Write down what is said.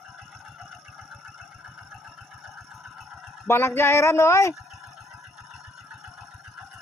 Banak jairan euy.